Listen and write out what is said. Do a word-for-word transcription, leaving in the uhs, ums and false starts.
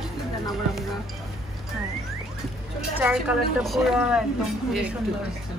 দেন আবার আমরা হ্যাঁ, চায়ের কালারটা পুরো একদম খুবই সুন্দর।